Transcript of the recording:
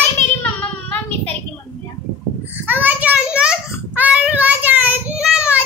मेरी मम्मा मम्मा मित्र की मम्मी। और वो।